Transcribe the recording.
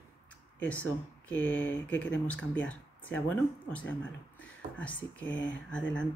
eso que queremos cambiar, sea bueno o sea malo. Así que adelante.